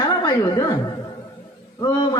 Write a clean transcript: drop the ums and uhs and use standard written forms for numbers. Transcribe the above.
पाहिजे होतं. ओ.